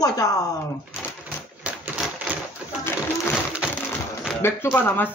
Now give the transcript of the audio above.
과자. 맥주가 남았어.